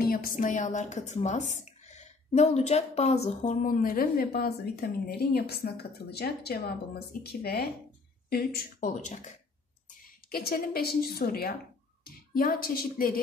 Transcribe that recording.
Yapısına yağlar katılmaz. Ne olacak? Bazı hormonların ve bazı vitaminlerin yapısına katılacak. Cevabımız 2 ve 3 olacak. Geçelim 5. soruya. Yağ çeşitleri.